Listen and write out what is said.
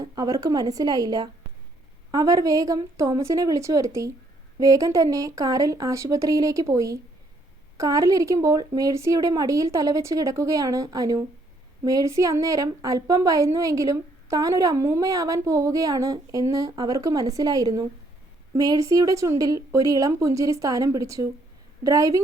അവർക്ക് മനസ്സിലായില്ല. അവർ വേഗം തോമസിനെ വിളിച്ചു വരുത്തി. വേഗം തന്നെ കാറിൽ ആശുപത്രിയിലേക്ക് പോയി. കാറിലിരിക്കുമ്പോൾ മേഴ്സിയുടെ മടിയിൽ തലവെച്ച് കിടക്കുകയാണ് അനു. മേഴ്സി അന്നേരം അല്പം ഭയന്നുവെങ്കിലും താൻ ഒരു അമ്മൂമ്മയാവാൻ പോവുകയാണ് എന്ന് അവർക്ക് മനസ്സിലായിരുന്നു. മേഴ്സിയുടെ ചുണ്ടിൽ ഒരിളം പുഞ്ചിരി സ്ഥാനം പിടിച്ചു. ഡ്രൈവിംഗ്.